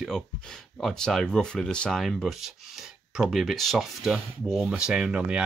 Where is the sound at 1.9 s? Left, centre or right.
Centre.